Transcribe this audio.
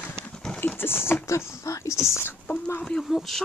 It's the Super Mario Monster.